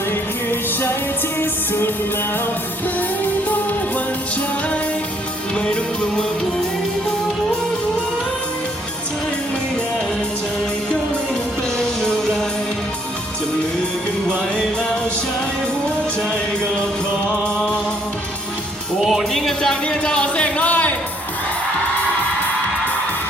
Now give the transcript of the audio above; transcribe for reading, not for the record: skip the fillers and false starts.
คือใช่ที่สุดแล้ว ไม่ต้องหวั่นใจ ไม่ต้องกลัว ไม่ต้องหวั่นไหว ถ้ายังไม่แน่ใจก็ไม่เห็นเป็นอะไร จับมือกันไว้แล้วใช้หัวใจก็พอ โอ้ นิ่งกันจัง นิ่งกันจัง ขอเสียงหน่อย